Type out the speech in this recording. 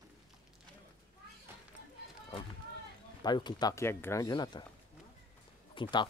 Pai, o quintal aqui é grande, né, Natan? O quintal.